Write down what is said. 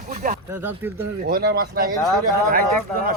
ওখানে মাছ নাই।